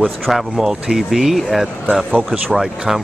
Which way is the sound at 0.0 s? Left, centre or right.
Centre.